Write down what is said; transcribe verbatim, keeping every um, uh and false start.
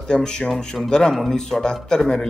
सत्यम शिवम सुंदरम उन्नीस सौ अठहत्तर में।